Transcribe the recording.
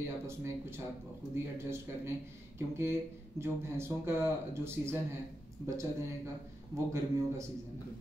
आपस में कुछ आप खुद ही एडजस्ट कर लें, क्योंकि जो भैंसों का जो सीज़न है बच्चा देने का, वो गर्मियों का सीज़न है।